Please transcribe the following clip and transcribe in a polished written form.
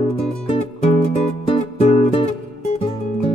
(no speech)